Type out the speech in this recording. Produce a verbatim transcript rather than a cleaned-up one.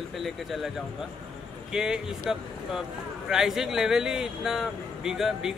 पे लेके चला जाऊंगा कि इसका प्राइसिंग लेवल ही इतना बिगर।